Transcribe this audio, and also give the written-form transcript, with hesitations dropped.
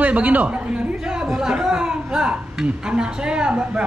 Bagindo. Nggak punya duit saya bola doang. Lah, anak saya berapa?